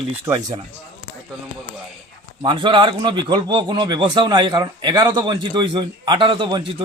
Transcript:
লিস্টও আইছে না। মানুষের আর কোনো বিকল্প কোনো ব্যবস্থাও নাই, কারণ 11 তো বঞ্চিত হয়েছেন, 18 তো বঞ্চিত।